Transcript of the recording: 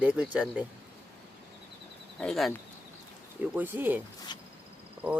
네 글자인데 하여간 요것이.